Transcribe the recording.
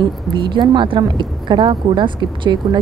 వీడియోని మాత్రం ఎక్కడా కూడా స్కిప్ చేయకుండా.